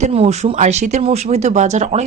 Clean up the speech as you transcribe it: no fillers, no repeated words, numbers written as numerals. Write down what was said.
মৌসুম, আর শীতের মৌসুমে কিন্তু বাজার অনেক।